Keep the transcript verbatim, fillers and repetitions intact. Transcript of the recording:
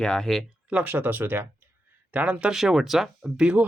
आहे, लक्षात असू द्या. त्यानंतर शेवटचा बिहू.